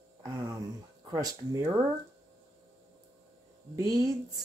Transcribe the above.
Crushed mirror, beads.